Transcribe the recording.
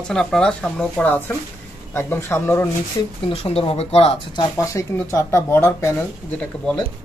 আপনারা সামনেও করা আছেন, একদম সামনেরও নিচে কিন্তু সুন্দরভাবে করা আছে। চারপাশে কিন্তু চারটা বর্ডার প্যানেল যেটাকে বলে।